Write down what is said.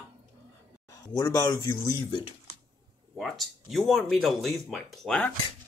What about if you leave it? What? You want me to leave my plaque?